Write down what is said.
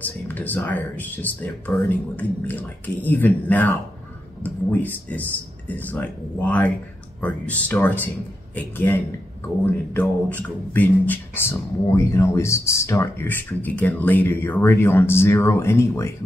Same desire is just there burning within me. Like, even now, the voice is like, why are you starting again? Go and indulge, go binge some more. You can always start your streak again later. You're already on zero anyway.